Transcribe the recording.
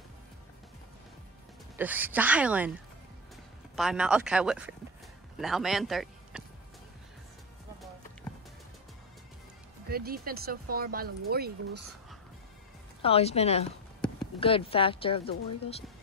The styling by Malachi Whitford. Now man 30. Good defense so far by the War Eagles. It's always been a good factor of the War Eagles.